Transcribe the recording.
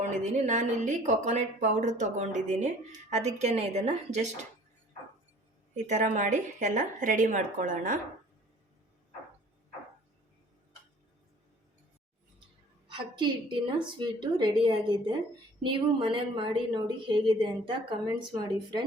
ತೊಗೊಂಡಿದ್ದೀನಿ. ನಾನಿಲ್ಲಿ coconut powder ತೊಗೊಂಡಿದ್ದೀನಿ. ಅದಕ್ಕೇ ಇದನ್ನು ಜಸ್ಟ್ ಈ ಥರ ಮಾಡಿ ಎಲ್ಲ ರೆಡಿ ಮಾಡ್ಕೊಳ್ಳೋಣ. ಅಕ್ಕಿ ಹಿಟ್ಟಿನ ಸ್ವೀಟು ರೆಡಿಯಾಗಿದೆ. ನೀವು ಮನೇಲಿ ಮಾಡಿ ನೋಡಿ ಹೇಗಿದೆ ಅಂತ ಕಮೆಂಟ್ಸ್ ಮಾಡಿ ಫ್ರೆಂಡ್ಸ್.